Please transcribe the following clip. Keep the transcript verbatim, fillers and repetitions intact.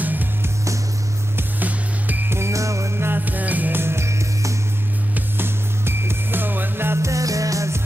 You know what nothing is. You know what nothing is.